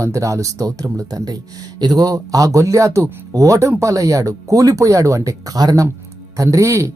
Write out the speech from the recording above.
వందనాలు, స్తోత్రములు తండ్రి. ఇదిగో ఆ గొల్యాతు ఓటమి పాలయ్యాడు, కూలిపోయాడు అంటే కారణం తండ్రి.